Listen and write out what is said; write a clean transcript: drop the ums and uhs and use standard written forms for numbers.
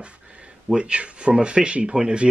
which from a fishy point of view